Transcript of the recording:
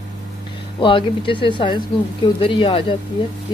वो आगे पीछे से साइंस घूम के उधर ही आ जाती है।